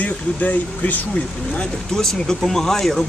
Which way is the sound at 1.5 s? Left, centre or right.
Centre.